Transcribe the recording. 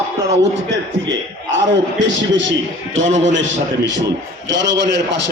আপনারা অতীতের থেকে আরো বেশি বেশি জনগণের সাথে মিশুন, জনগণের পাশে।